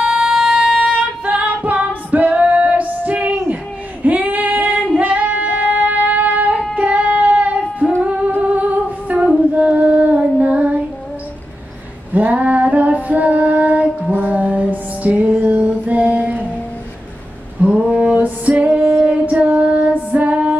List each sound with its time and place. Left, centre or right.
0.0 s music: centre
1.4 s female singing: right
8.4 s humming: right
9.5 s female singing: right
12.1 s female singing: right
14.1 s music: right
17.6 s a sound: right
18.6 s female singing: right